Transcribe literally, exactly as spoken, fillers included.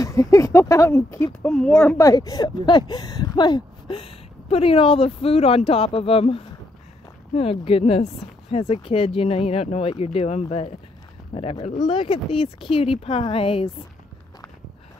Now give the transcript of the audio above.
Go out and keep them warm by, by, by putting all the food on top of them. Oh, goodness. As a kid, you know, you don't know what you're doing, but whatever. Look at these cutie pies.